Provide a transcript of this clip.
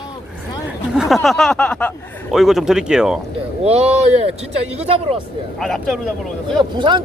이거 좀 드릴게요. 예. 와, 예, 진짜 이거 잡으러 왔어요. 아, 납자루 잡으러 오셨어요? 이거 부산.